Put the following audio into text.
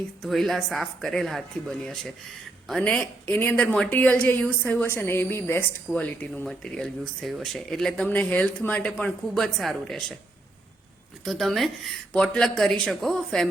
ધોયેલા, સાફ કરેલા હાથથી બની હશે અને એની અંદર મટીરિયલ જે યુઝ થયું હશે ને, એ બી બેસ્ટ ક્વોલિટીનું મટીરિયલ યુઝ થયું હશે, એટલે તમને હેલ્થ માટે પણ ખૂબ જ સારું રહેશે. તો તમે પોટલક કરી શકો ફેમિલી.